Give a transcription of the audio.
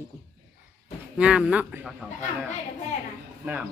งามเนาะ พาเขาพาน้ำ น้ำ